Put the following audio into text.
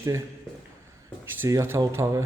Kiçik yataq otağı.